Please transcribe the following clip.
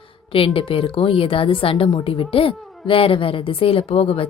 ரெண்டு பேருக்கும் ஏதாவது சண்டை மூட்டி விட்டு வேற வேற திசையில போக.